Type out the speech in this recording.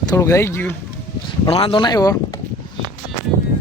થોડુંક રહી ગયું, પણ વાંધો ના આવ્યો.